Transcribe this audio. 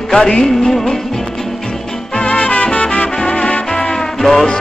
Cariño. Los